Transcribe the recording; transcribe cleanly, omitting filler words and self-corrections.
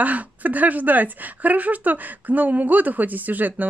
подождать. Хорошо, что к Новому году, хоть и сюжетного